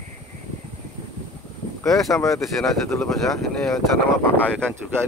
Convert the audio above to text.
Oke, sampai di sini aja dulu bos ya. Ini rencana mau pakai ikan juga.